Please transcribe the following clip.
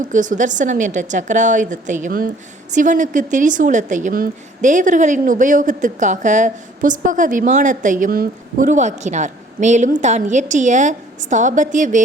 சுதர்சனம் என்ற சக்கராயுதத்தையும், சிவனுக்கு திரிசூலத்தையும், தேவர்களின் உபயோகத்துக்காக புஷ்பக விமானத்தையும் உருவாக்கினார். மேலும் தான் இயற்றிய ஸ்தாபத்ய.